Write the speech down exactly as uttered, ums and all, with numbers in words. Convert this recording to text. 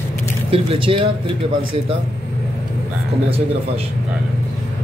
Triple cheddar, triple panceta. Combinación que no falla. Dale.